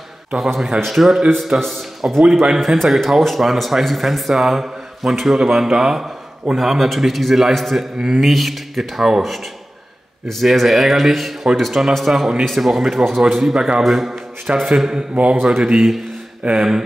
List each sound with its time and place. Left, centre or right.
0.4 s speech: centre
13.6 s speech: centre
13.8 s a man's voice: centre